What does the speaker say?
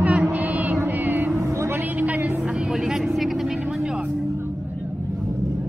E bolinho de carne seca também de mandioca.